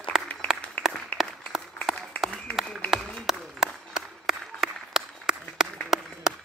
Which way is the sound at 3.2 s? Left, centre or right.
Centre.